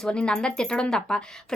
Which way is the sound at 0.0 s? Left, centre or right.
Centre.